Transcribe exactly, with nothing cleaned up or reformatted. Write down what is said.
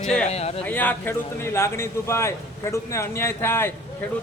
છે. અહીંયા ખેડૂતની લાગણી દુભાય, ખેડૂતને અન્યાય થાય, ખેડૂત.